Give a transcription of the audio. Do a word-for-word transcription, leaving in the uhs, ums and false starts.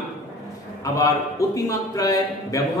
আবার অতিমাত্রায় ব্যবহার।